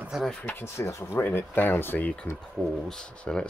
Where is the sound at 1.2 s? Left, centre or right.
Left.